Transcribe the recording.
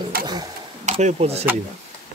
Fă o poză, Selina.